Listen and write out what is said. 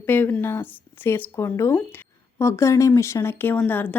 ಬೇವನ್ನು ಸೇರಿಸ್ಕೊಂಡು ಒಗ್ಗರಣೆ ಮಿಶ್ರಣಕ್ಕೆ ಒಂದು ಅರ್ಧ.